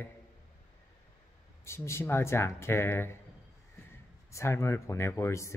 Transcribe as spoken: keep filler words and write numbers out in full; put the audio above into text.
심심하지 않게 삶을 보내고 있습니다.